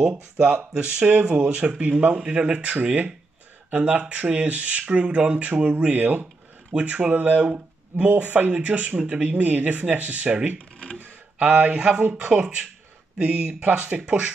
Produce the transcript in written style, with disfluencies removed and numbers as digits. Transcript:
That the servos have been mounted on a tray and that tray is screwed onto a rail, which will allow more fine adjustment to be made if necessary. I haven't cut the plastic push